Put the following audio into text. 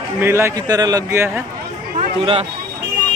मेला की तरह लग गया है पूरा।